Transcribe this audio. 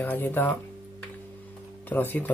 Galleta, trocito.